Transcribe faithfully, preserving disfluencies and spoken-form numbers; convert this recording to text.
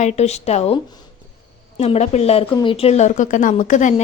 ആയിട്ടും ഇഷ്ടമാവും. നമ്മുടെ പിള്ളേർക്കും വീട്ടിലുള്ളവർക്കൊക്കെ നമുക്ക് തന്നെ.